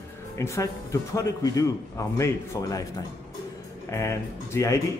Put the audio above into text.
In fact, the product we do are made for a lifetime. And the idea